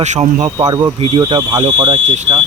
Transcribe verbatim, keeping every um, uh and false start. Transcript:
সম্ভব পারবো ভিডিওটা ভালো করার চেষ্টা।